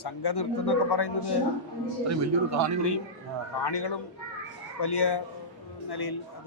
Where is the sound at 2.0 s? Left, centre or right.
Right.